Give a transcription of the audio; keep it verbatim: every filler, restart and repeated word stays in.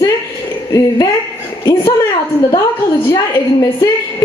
e, ve insan hayatında daha kalıcı yer edinmesi.